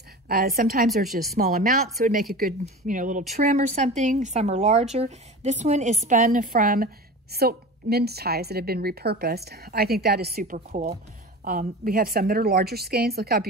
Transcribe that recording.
Sometimes there's just small amounts, so it would make a good, you know, little trim or something. Some are larger. This one is spun from silk men's ties that have been repurposed. I think that is super cool. We have some that are larger skeins. Look how